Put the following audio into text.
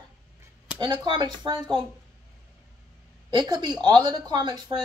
And the karmic's friends going to, it could be all of the karmic's friends.